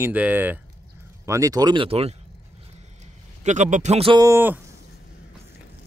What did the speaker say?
인데 완전히 돌입니다, 돌. 그러니까 뭐 평소.